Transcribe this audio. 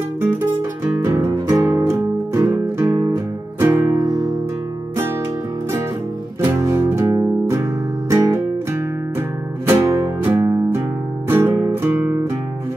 (no speech)